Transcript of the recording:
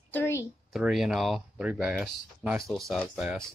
Three. Three in all. Three bass. Nice little size bass.